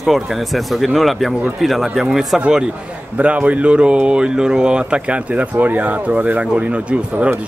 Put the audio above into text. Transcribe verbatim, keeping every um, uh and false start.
Sporca, nel senso che noi l'abbiamo colpita, l'abbiamo messa fuori, bravo il loro, il loro attaccante da fuori a trovare l'angolino giusto, però.